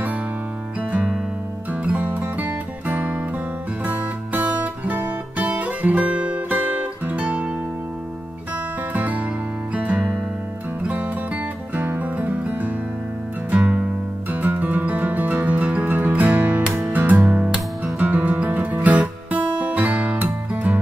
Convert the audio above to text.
(no speech)